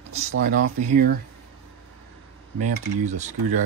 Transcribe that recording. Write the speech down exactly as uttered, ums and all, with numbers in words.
Slide off of here. May have to use a screwdriver.